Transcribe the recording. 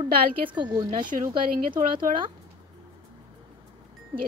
डाल के इसको गूंदना शुरू करेंगे थोड़ा थोड़ा। ये।